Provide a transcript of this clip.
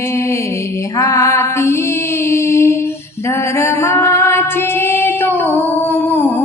हाती धर्माचे तो.